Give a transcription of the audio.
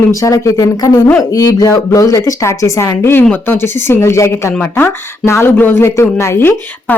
నిమిషాలకైతే కనుక నేను ఈ బ్లౌజులు అయితే స్టార్ట్ చేశానండి. ఇవి మొత్తం వచ్చేసి సింగిల్ జాకెట్ అనమాట. 4 బ్లౌజులు అయితే ఉన్నాయి.